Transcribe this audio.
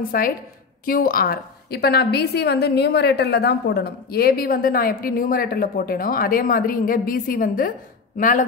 Side QR. இப்போ நான் PC வந்து நியூமரேட்டரில் தான் போடணும். ஏபி வந்து நான் எப்படி நியூமரேட்டரில் போட்டேனோ அதே மாதிரி இங்கே பிசி வந்து மேலே.